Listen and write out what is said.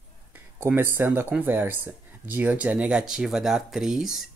Começando a conversa. Diante da negativa da atriz,